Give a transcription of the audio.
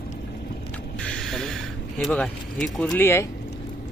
हे बघा, ही कुर्ली आहे.